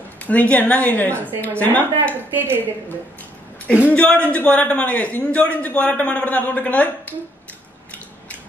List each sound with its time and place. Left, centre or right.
0.3 s a man's voice: centre
2.3 s a woman's voice: right
3.9 s a man's voice: centre